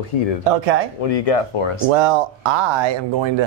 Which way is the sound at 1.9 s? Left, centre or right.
Right.